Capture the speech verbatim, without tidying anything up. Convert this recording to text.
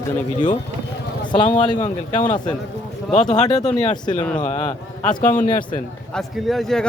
জন্য ভিডিও। সালামু আলাইকুম আঙ্কেল, কেমন আছেন? গত হাটে তো নিয়ে আসছিলেন মনে হয়। হ্যাঁ, আজ কেমন নিয়ে আসছেন? আজকে লিয়ে আসি।